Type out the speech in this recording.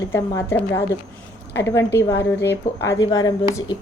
ఫలితం మాత్రం రాదు. అటువంటి వారు రేపు ఆదివారం రోజు.